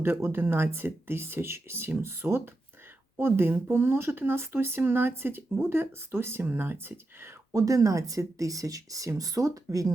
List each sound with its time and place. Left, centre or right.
0.0 s speech: right
7.5 s speech: right